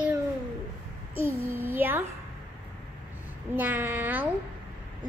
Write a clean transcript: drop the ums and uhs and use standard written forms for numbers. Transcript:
Ear. Now.